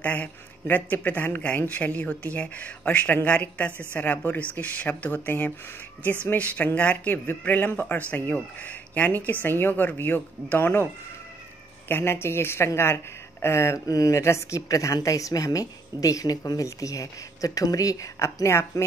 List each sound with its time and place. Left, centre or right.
0.0 s speech: left
11.9 s speech: left
13.8 s speech: left